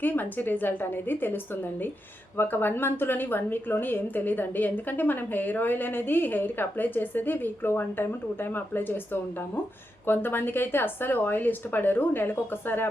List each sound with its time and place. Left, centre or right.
0.0 s a woman's voice: left
2.4 s a woman's voice: left
10.1 s a woman's voice: left